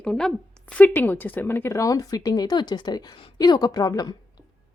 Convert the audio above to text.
లేకుండా ఫిట్టింగ్ వచ్చేస్తుంది, మనకి రౌండ్ ఫిట్టింగ్ అయితే వచ్చేస్తుంది. ఇది ఒక ప్రాబ్లం.